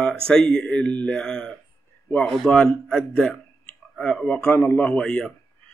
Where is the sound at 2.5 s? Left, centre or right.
Centre.